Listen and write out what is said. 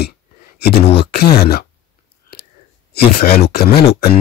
إذن هو كان يفعل كما لو أن.